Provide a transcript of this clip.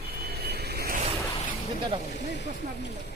नाही, बसणार नाही.